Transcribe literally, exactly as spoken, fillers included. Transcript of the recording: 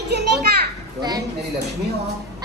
क्यों नहीं, मेरी लक्ष्मी हो आप।